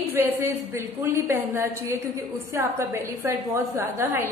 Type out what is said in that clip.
Dresses बिल्कुल नहीं पहनना चाहिए क्योंकि उससे आपका बेली फैट बहुत ज्यादा हाईलाइट।